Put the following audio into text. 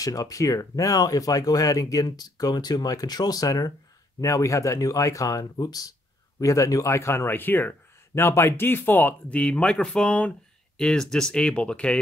Up here. Now, if I go ahead and go into my control center, now we have that new icon. Oops. We have that new icon right here. Now, by default, the microphone is disabled, okay?